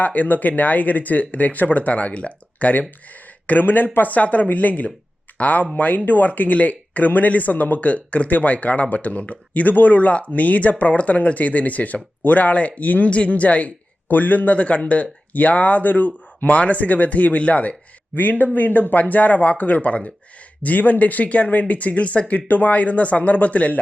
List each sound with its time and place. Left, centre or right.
0.0 s speech: left
14.1 s speech: left
18.1 s speech: left